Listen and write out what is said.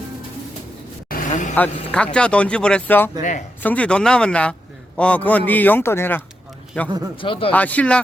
아, 각자 돈 지불했어? 네. 성준이 돈 남았나? 어, 그건 네 용돈 해라. 저도. 아, 신랑?